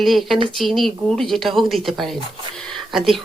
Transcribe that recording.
এখানে চিনি, গুড় যেটা হোক দিতে পারেন। আর দেখুন।